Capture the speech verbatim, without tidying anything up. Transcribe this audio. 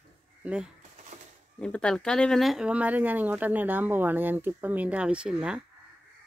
അല്ലേ, ഇനിയിപ്പോൾ തൽക്കാലം ഇവനെ ഇവന്മാരെ ഞാൻ ഇങ്ങോട്ട് തന്നെ ഇടാൻ പോവാണ്. എനിക്കിപ്പം മീനിന്റെ ആവശ്യമില്ല.